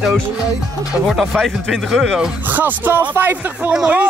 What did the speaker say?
Dat wordt dan €25. Gast, 12,50 voor een mojito.